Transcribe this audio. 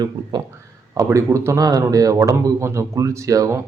கொடுப்போம். அப்படி கொடுத்தோன்னா அதனுடைய உடம்புக்கு கொஞ்சம் குளிர்ச்சியாகும்.